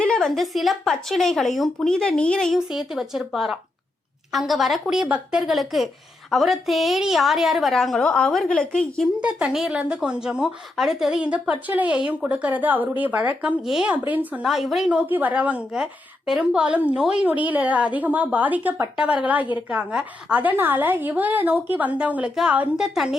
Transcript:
இதுல வந்து சில பச்சிலைகளையும் புனித நீரையும் சேர்த்து வச்சிருப்பாராம். அங்க வரக்கூடிய பக்தர்களுக்கு, அவரை தேடி யார் யார் வராங்களோ அவர்களுக்கு இந்த தண்ணீர்ல இருந்து கொஞ்சமும் அடுத்தது இந்த பச்சிலையையும் கொடுக்கறது அவருடைய வழக்கம். ஏன் அப்படின்னு சொன்னா, இவரை நோக்கி வர்றவங்க பெரும்பாலும் நோய் நொடியில அதிகமாக பாதிக்கப்பட்டவர்களா இருக்காங்க. அதனால இவரை நோக்கி வந்தவங்களுக்கு அந்த தண்ணீர்.